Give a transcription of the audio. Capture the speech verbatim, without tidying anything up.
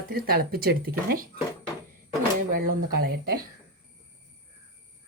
ഇത്തിരി തിളപ്പിച്ചെടുത്തിക്കുന്നേ. ഞാൻ വെള്ളം ഒന്ന് കളയട്ടെ.